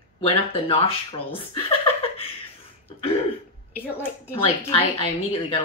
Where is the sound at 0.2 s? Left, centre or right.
Left.